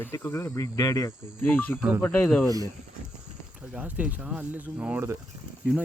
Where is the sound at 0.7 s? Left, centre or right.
Left.